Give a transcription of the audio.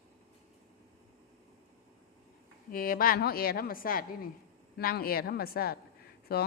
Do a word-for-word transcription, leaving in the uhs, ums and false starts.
แอร์บ้านเฮาแอร์ธรรมชาติดินี่นั่งแอร์ธรรมชาติสอง